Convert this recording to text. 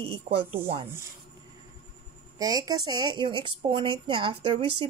Equal to 1. Okay, kasi yung exponent niya after we